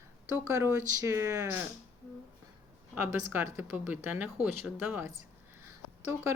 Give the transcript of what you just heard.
То, короче, а без карти побита, не хочу віддавати. То,